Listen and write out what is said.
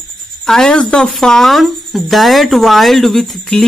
As the fawn that wild with glee.